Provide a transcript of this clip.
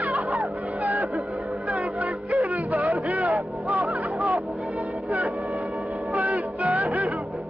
Dave, the kid is out here. Please, Dave.